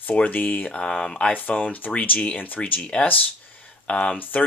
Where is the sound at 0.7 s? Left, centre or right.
Left.